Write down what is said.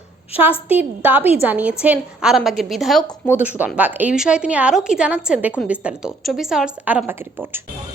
শাস্তির দাবি জানিয়েছেন আরামবাগের বিধায়ক মধুসূদন বাগ। এই বিষয়ে তিনি আরও কি জানাচ্ছেন দেখুন বিস্তারিত। 24 আওয়ার্স আরামবাগের রিপোর্ট।